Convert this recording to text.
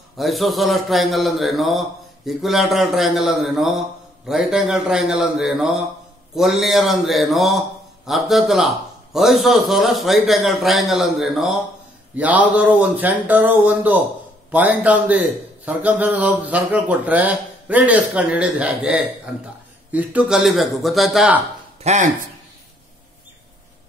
Isosceles triangle ಅಂದ್ರೇನು, equilateral triangle ಅಂದ್ರೇನು, right angle triangle ಅಂದ್ರೇನು, ಕೊಲಿನಿಯರ್ ಅಂದ್ರೇನು, ಅರ್ಥ ಆಯ್ತಲ್ಲ? ಐಸೋಸೆಲಸ್ right angle triangle ಅಂದ್ರೇನು, ಯಾವ್ದಾದ್ರು ಒಂದು ಸೆಂಟರು ಒಂದು point on the circumference of the circle ಕೊಟ್ಟರೆ ರೇಡಿಯಸ್ ಕಂಡು ಹಿಡಿಯೋದು ಹೇಗೆ ಅಂತ ಇಷ್ಟು ಕಲಿಬೇಕು, ಗೊತ್ತಾಯ್ತಾ? Thanks.